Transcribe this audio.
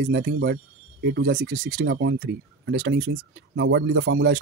Is nothing but 8 2 is 16 upon 3. Understanding students? Now what will be the formula?